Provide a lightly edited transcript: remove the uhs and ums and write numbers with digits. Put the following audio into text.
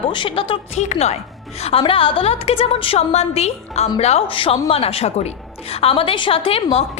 সেটা তো ঠিক নয়। আমরা আদালতকে যেমন সম্মান দিই, আমরাও সম্মান আশা করি। আমাদের সাথে মক।